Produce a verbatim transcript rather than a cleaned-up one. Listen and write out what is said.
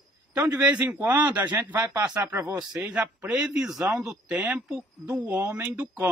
Então, de vez em quando, a gente vai passar para vocês a previsão do tempo do homem do campo.